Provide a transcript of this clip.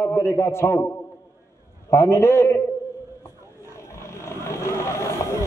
गरेका छौँ। हामीले।